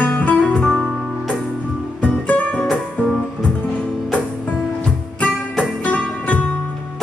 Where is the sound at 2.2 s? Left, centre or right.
Left.